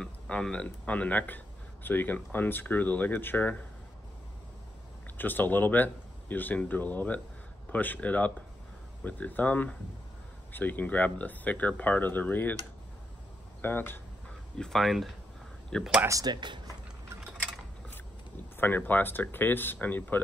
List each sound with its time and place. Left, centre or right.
0.0 s speech: centre
5.1 s speech: left
13.6 s speech: left
14.6 s speech: centre
16.3 s speech: right
18.6 s speech: left